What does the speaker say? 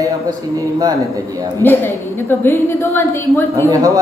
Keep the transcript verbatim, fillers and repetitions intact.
આવ્યા પછી એની માં નેતાજી આવી. નેતાજી ને તો ભેંસને દોવાની તે મોટી. અમે.